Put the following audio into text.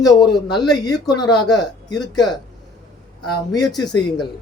நீங்கள் ஒரு நல்ல இயக்குனராக இருக்க முயற்சி செய்யுங்கள்.